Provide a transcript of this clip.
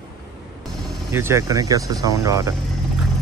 ये चेक करें कैसा साउंड आ रहा है।